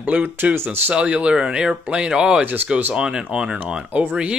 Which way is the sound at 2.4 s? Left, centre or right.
Right.